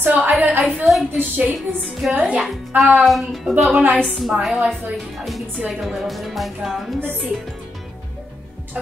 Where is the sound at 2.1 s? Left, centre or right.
Right.